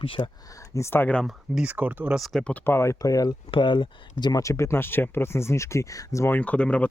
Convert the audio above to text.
Opisie Instagram, Discord oraz sklep odpalaj.pl, gdzie macie 15% zniżki z moim kodem rabatowym.